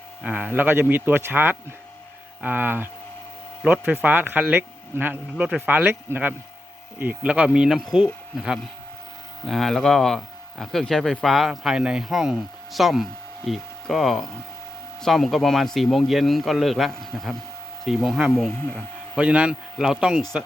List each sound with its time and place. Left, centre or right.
0.3 s speech: right
7.0 s speech: right
9.5 s speech: centre
19.1 s speech: right